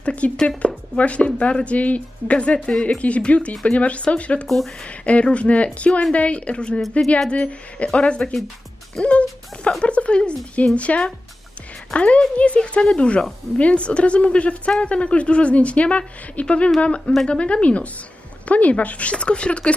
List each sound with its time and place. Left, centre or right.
0.0 s a sound: left
0.9 s speech: left
4.4 s speech: centre
5.2 s speech: left